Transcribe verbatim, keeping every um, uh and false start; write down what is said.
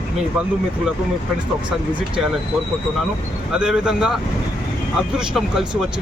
మీ బంధుమిత్రులకు, మీ ఫ్రెండ్స్తో ఒకసారి విజిట్ చేయాలని కోరుకుంటున్నాను. అదేవిధంగా అదృష్టం కలిసి వచ్చి.